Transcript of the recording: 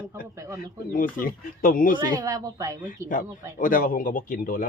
เขาบ่ไปอ้อมนะคน งูสิงต้มงูสิง เลยว่าบ่ไปบ่กิน ครับ บ่ไป โอ้แต่ว่าผมก็บ่กินโดนแล้ว